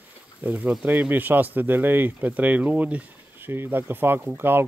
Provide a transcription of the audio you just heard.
Deci vreo 3600 de lei pe 3 luni și dacă fac un calcul,